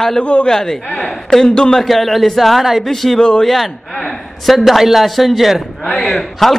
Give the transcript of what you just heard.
Waxaa lagu ogaaday in dumarka celcelis ahaan ay bishiiba ooyaan 3 ilaa 5 jeer.